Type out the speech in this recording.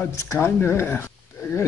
Hat keine.